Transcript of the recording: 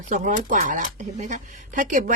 200 กว่าละเห็นไหมคะ ถ้าเก็บไว้